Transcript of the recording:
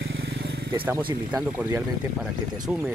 Te estamos invitando cordialmente para que te sumes.